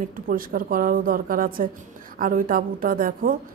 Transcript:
একটু পরিষ্কার করারও দরকার আছে। আর ওই তাঁবুটা দেখো।